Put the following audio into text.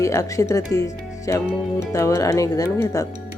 अक्षय तृतीयेच्या मुहूर्तावर अनेकजण घेतात.